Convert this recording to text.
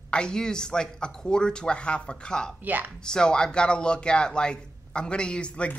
I use like a quarter to a half a cup. Yeah. So I've got to look at like, I'm going to use like